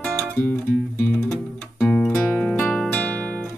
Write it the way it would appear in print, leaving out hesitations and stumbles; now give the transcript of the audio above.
(no speech)